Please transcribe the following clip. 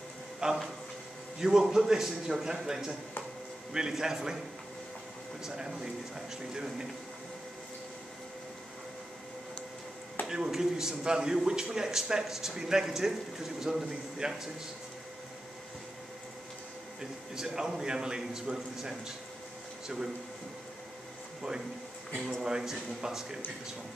You will put this into your calculator really carefully. Looks like Emily is actually doing it. It will give you some value, which we expect to be negative because it was underneath the axis. Is it only Emily who's working this out? So we're putting all of our eggs in one basket with this one.